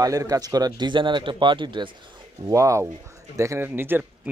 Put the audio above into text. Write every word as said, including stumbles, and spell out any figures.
পালের কাজ করা ডিজাইনার একটা party dress. Wow, দেখেন এটা নিজের।